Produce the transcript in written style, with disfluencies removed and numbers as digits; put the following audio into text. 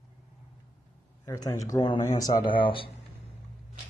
Everything's growing on the inside of the house.